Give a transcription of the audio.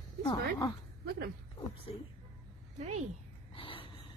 He's fine. Look at him. Oopsie. Hey.